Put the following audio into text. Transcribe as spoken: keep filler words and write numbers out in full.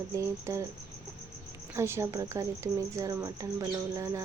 तर अशा प्रकारे तुम्ही जर मटण बनवलं ना.